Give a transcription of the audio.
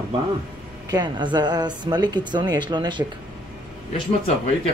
ארבעה. כן, אז השמאלי קיצוני, יש לו נשק. יש מצב, ראיתי.